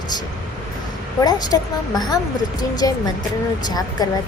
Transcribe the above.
છે. હોળાષ્ટકમાં મહામૃત્યુંજય મંત્રનો જાપ કરવા.